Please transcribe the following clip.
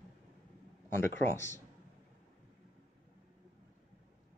On the cross.